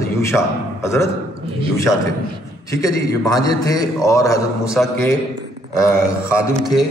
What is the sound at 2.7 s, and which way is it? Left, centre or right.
A man's voice, centre.